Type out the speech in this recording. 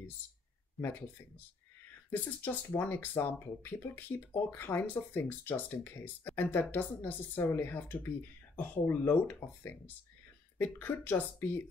Metal things. This is just one example. People keep all kinds of things just in case, and that doesn't necessarily have to be a whole load of things. It could just be